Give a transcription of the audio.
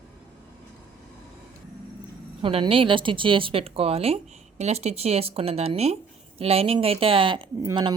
చూడండి, ఇలా స్టిచ్ చేసి పెట్టుకోవాలి. ఇలా స్టిచ్ చేసుకున్న దాన్ని లైనింగ్ అయితే మనం.